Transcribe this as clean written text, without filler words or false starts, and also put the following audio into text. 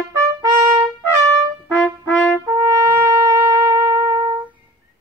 (no speech)